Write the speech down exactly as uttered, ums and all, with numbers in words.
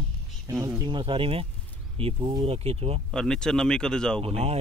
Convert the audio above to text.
Mulching में सारी में ये पूरा केचुआ और नीचे नमी कदे जाओगे नहीं। हाँ।